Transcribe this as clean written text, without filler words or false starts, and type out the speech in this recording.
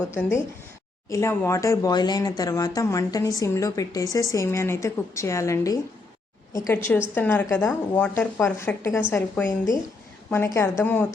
అవుతుంది. ఇలా water boil అయిన తర్వాత మంటని సిమ్లో పెట్టేసి సేమియాని అయితే కుక్ చేయాలండి. ఇక్కడ చూస్తున్నారు కదా, వాటర్ పర్ఫెక్ట్గా సరిపోయింది. మనకి అర్థమవుతుంది.